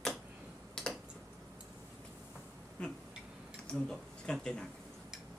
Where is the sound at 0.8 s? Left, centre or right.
Centre.